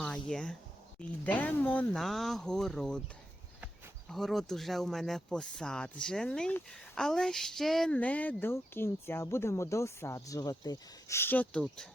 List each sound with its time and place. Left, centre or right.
0.0 s a sound: centre
1.2 s speech: centre
4.1 s speech: centre